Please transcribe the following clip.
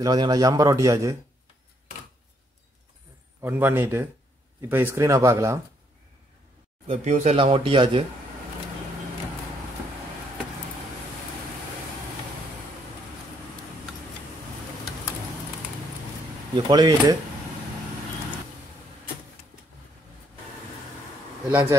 இதில் பார்த்தீங்கன்னா jumper ஒட்டியாச்சு. One பண்ணிட்டு இப்போ ஸ்க்ரீனை பார்க்கலாம். இப்போ பியூஸ் எல்லாம் ஒட்டியாச்சு. இங்கே கொழுவிட்டு எல்லாம்.